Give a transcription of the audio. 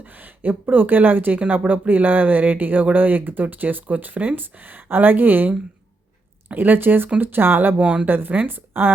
ఎప్పుడు ఒకేలాగా చేయకుండా అప్పుడప్పుడు ఇలా వెరైటీగా కూడా ఎగ్ తోటి చేసుకోవచ్చు ఫ్రెండ్స్. అలాగే ఇలా చేసుకుంటే చాలా బాగుంటుంది ఫ్రెండ్స్.